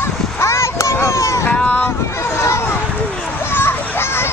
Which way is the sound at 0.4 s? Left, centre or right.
Left.